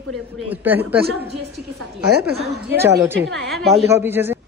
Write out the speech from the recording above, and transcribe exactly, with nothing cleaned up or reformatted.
पूरे पूरे पैसे G S T के साथ आया पैसा? चलो ठीक, बाल दिखाओ पीछे से।